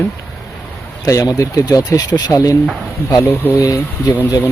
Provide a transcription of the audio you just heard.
তাই আমাদেরকে যথেষ্ট শালীন, ভালো হয়ে জীবনযাপন।